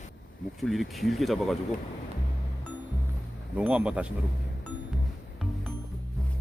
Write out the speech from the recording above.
목줄 이렇게 길게 잡아가지고 농어 한번 다시 노려볼게요.